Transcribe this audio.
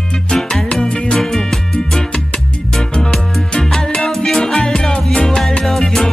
I love you. I love you, I love you, I love you.